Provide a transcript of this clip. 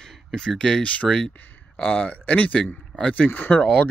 If you're gay, straight, anything, I think we're all